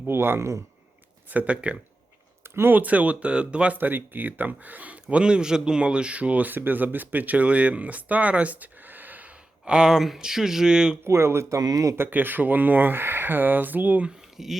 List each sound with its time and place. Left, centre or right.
0.1 s speech: right
1.3 s speech: right
2.6 s speech: right
3.8 s speech: right
5.0 s speech: centre
9.6 s speech: centre
11.0 s speech: right
11.9 s speech: right
14.3 s speech: centre